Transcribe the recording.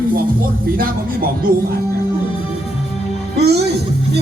ท่วมพ้นปีหน้าบ่มีหมองอยู่บาดเนี่ย เฮ้ยมี